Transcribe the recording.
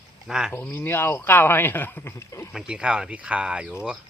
น่า ผมมีเนื้อเอาข้าวให้ มันกินข้าวนะพี่คาอยู่